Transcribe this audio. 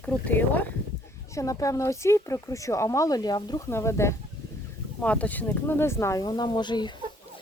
Крутила. Ще, напевно, оцій прикручу, а мало ли, а вдруг наведе маточник. Ну, не знаю, вона може і.